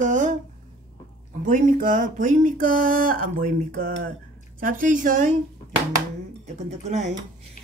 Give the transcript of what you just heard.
안 보입니까? 보입니까? 안 보입니까? 잡수 있어. 뜨끈뜨끈하네.